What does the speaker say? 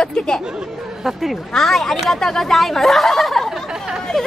をつけて。当たってるよ。はい、ありがとうございます。